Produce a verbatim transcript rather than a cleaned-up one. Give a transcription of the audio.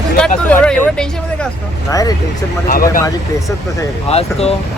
काय तू एवढं एवढं टेन्शन मध्ये का असतो? नाही रे, टेन्शन मध्ये कुठे, हा बघा. माझी फेसच तसं आहे. आज तो.